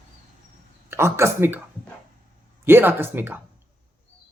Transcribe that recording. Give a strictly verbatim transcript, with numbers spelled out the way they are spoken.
ಆಕಸ್ಮಿಕ. ಏನು ಆಕಸ್ಮಿಕ?